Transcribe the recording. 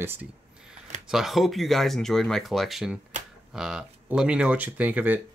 Misty. So I hope you guys enjoyed my collection. Let me know what you think of it.